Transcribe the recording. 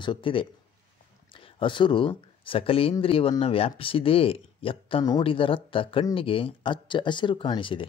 ಕಾಣಿಸುತ್ತಿದೆ. ಹಸುರು ಸಕಲೇಂದ್ರಿಯವನ್ನು ವ್ಯಾಪಿಸಿದೆ. ಎತ್ತ ನೋಡಿದರತ್ತ ಕಣ್ಣಿಗೆ ಹಚ್ಚ ಹಸಿರು ಕಾಣಿಸಿದೆ.